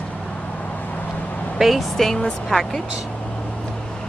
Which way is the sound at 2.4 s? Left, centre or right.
Centre.